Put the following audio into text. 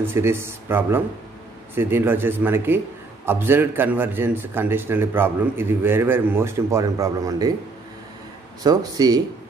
Series problem. So దీంట్లో వచ్చేసి మనకి absolute convergence conditional problem. ఇది very very most important problem అండి. So C.